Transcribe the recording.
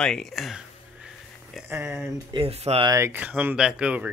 And if I come back over